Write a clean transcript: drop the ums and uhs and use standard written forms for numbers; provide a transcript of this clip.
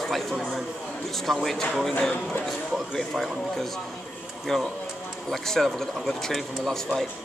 Fight for him, and we just can't wait to go in there and put a great fight on because, you know, like I said, I've got the training from the last fight.